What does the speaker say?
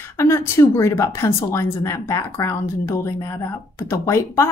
I'm not too worried about pencil lines in that background and building that up, but the white box